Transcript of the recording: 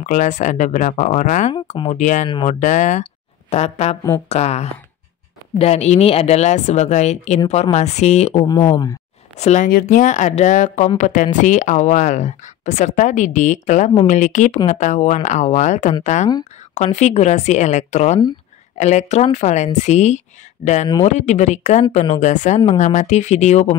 Kelas ada berapa orang, kemudian moda tatap muka. Dan ini adalah sebagai informasi umum. Selanjutnya ada kompetensi awal. Peserta didik telah memiliki pengetahuan awal tentang konfigurasi elektron, elektron valensi, dan murid diberikan penugasan mengamati video.